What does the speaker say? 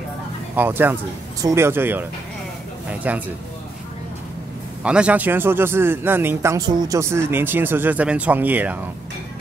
哦，这样子，初六就有了。哎，这样子。好，那想请问说，就是那您当初就是年轻的时候就在这边创业了哦。